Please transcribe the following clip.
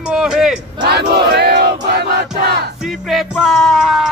Morrer! Vai morrer ou vai matar? Se prepara!